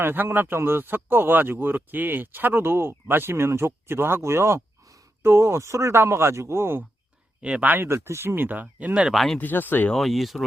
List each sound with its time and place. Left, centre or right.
0.0 s speech: right
7.4 s speech: right
7.9 s speech: right
8.6 s speech: centre
9.0 s speech: centre
9.4 s speech: left
9.9 s speech: centre